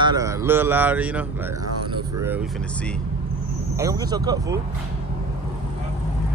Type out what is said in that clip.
Louder, a little louder, you know? Like, I don't know for real. We finna see. Hey, come get your cup, fool.